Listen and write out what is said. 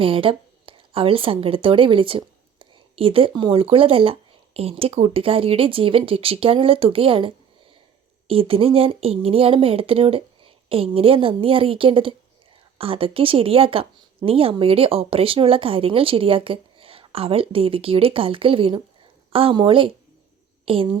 Madam, അവൾ സങ്കടത്തോടെ വിളിച്ചു. ഇത് മോൾക്കുള്ളതല്ല, എൻ്റെ കൂട്ടുകാരിയുടെ ജീവൻ രക്ഷിക്കാനുള്ള തുകയാണ്. ഇതിന് ഞാൻ എങ്ങനെയാണ് മേഡത്തിനോട് എങ്ങനെയാ നന്ദി അറിയിക്കേണ്ടത്? അതൊക്കെ ശരിയാക്കാം. നീ അമ്മയുടെ ഓപ്പറേഷനുള്ള കാര്യങ്ങൾ ശരിയാക്ക്. അവൾ ദേവികയുടെ കാൽക്കൽ വീണു. ആ മോളെ, എന്ത്?